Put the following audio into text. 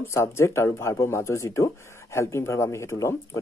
Subject আৰু ভাৰ্বৰ মাজৰ যিটো হেল্পিং ভাৰ্ব, আমি সেইটো ল'ম।